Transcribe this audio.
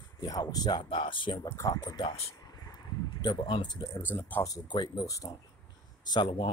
Yahweh Shah Ba'ashem Rakakadash. Double honor to the elders and apostles of Great Millstone. Shalom.